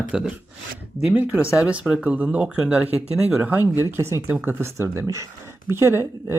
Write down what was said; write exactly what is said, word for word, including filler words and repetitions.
Demir küre serbest bırakıldığında ok yönde hareket ettiğine göre hangileri kesinlikle mıknatıstır demiş. Bir kere.